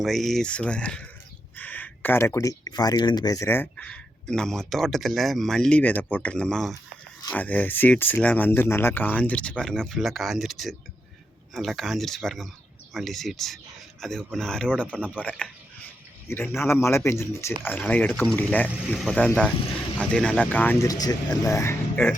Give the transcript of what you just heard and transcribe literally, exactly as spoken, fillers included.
உங்கள் ஈஸ்வர் காரைக்குடி ஃபாரின்லேருந்து பேசுகிறேன். நம்ம தோட்டத்தில் மல்லி விதை போட்டிருந்தோமா, அது சீட்ஸ்லாம் வந்து நல்லா காஞ்சிருச்சு பாருங்கள். ஃபுல்லாக காஞ்சிருச்சு, நல்லா காஞ்சிருச்சு பாருங்கள் மல்லி சீட்ஸ். அது இப்போ நான் அறுவடை பண்ண போகிறேன். ரெண்டு நாளாக மழை பெஞ்சிருந்துச்சு, அதனால் எடுக்க முடியல. இப்போ தான் இந்த அதே நல்லா காஞ்சிருச்சு. அந்த.